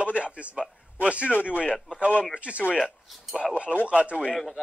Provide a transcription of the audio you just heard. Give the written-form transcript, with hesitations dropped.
Labadii xafiisba waa sidoodii weeyaan. Marka waa mucjisa weeyaan, wax lagu qaato weeye.